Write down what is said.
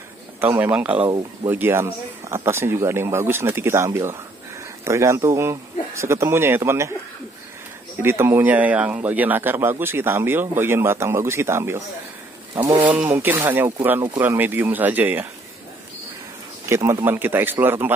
Atau memang kalau bagian atasnya juga ada yang bagus nanti kita ambil. Tergantung seketemunya ya teman ya. Jadi temunya yang bagian akar bagus kita ambil, bagian batang bagus kita ambil. Namun mungkin hanya ukuran-ukuran medium saja ya. Oke teman-teman, kita explore tempat.